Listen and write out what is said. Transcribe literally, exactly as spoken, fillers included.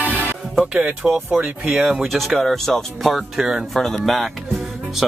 Okay, twelve forty p m We just got ourselves parked here in front of the Mac. So.